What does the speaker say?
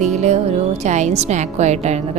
ഒരു ചായയും സ്നാക്കും ആയിട്ടായിരുന്നു.